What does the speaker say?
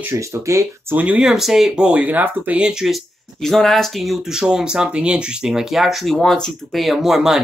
Interest, okay? So when you hear him say, bro, you're gonna have to pay interest, he's not asking you to show him something interesting. Like, he actually wants you to pay him more money.